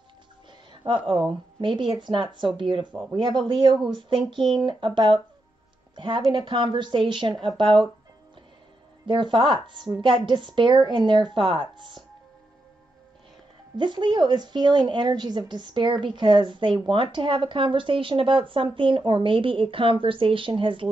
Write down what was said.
Uh-oh, maybe it's not so beautiful. We have a Leo who's thinking about having a conversation about their thoughts. We've got despair in their thoughts. This Leo is feeling energies of despair because they want to have a conversation about something, or maybe a conversation has